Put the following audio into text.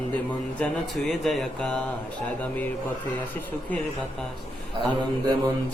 মন যেন ছুঁয়ে যায় আকাশ, আগামীর পথে আসে সুখের বাতাস। আনন্দে মন।